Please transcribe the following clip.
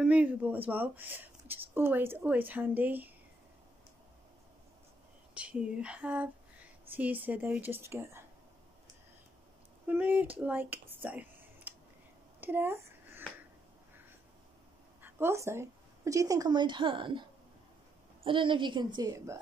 Removable as well, which is always, always handy to have. See, so they just get removed like so. Ta-da! Also, what do you think of my tan? I don't know if you can see it, but